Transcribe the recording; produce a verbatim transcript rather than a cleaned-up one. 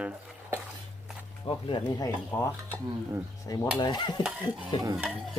โอ้เลือดนี่ให้เห็นพอ ใส่หมดเลย อืม